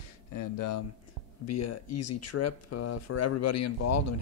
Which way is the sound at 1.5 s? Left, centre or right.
Left.